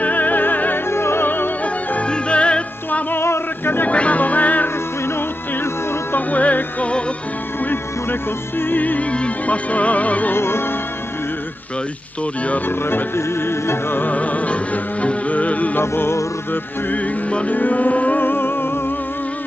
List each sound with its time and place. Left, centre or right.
0.0 s music: left
0.8 s music: left
1.2 s opera: left
1.6 s music: left
3.2 s male singing: left
3.9 s music: left
6.1 s music: left
7.6 s music: left
10.3 s music: left
12.6 s music: left
14.0 s music: left
15.8 s music: left
16.9 s music: left
18.2 s music: left